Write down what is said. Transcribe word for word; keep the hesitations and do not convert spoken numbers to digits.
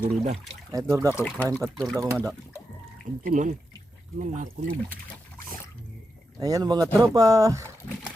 Durda. Ay, durda ko. Kain pat durda ko nga da. Ito man. Man nakulob. Ayan mga tropa.